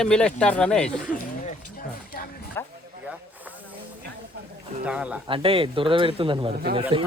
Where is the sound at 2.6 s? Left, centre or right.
Centre.